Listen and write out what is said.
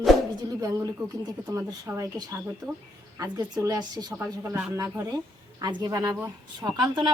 বিজলি Bengali cooking থেকে তোমাদের সবাইকে স্বাগত। আজকে চলে আসছি সকাল সকাল রান্নাঘরে। আজকে বানাবো, সকাল তো না।